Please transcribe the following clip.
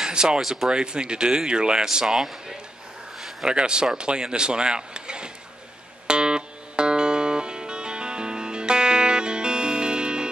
It's always a brave thing to do, your last song. But I got to start playing this one out.